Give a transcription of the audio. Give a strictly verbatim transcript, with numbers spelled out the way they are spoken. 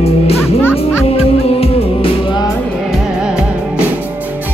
Ooh, oh yeah.